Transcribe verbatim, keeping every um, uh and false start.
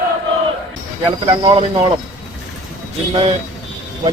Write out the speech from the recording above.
കേരളത്തിൽ അങ്ങോളം ഇങ്ങോളം ഇന്ന്.